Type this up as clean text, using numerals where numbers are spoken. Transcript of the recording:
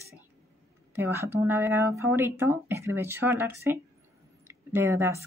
Te vas a tu navegador favorito, escribes Scholarcy, le das